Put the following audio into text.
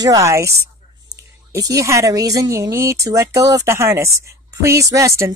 Your eyes. If you had a reason you need to let go of the harness, please rest and